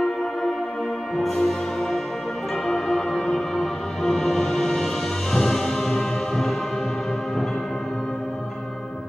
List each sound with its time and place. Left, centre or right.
0.0 s music: centre